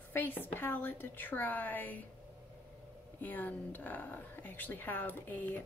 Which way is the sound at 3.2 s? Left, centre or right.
Left.